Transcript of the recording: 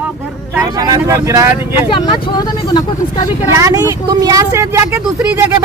किराया देंगे। अच्छा अम्मा छोड़ दो मेरे को, नको किसका भी किराया। नहीं, तुम यहाँ से जाके दूसरी जगह।